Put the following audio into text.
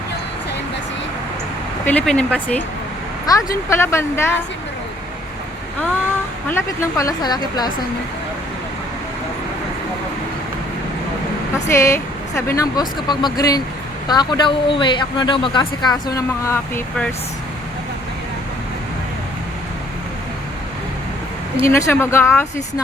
Yung sa embassy, Philippine Embassy? Ah, dyan pala banda. Asim Road. Ah, malapit lang pala sa Lucky Plaza, no? Kasi, sabi ng boss ko pag mag-green, pag ako daw uuwi, ako na daw mag-asikaso ng mga papers. Hindi na siya mag-a-assist.